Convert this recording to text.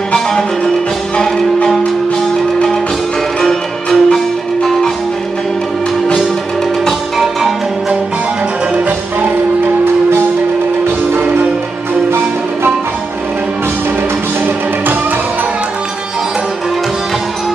(no speech)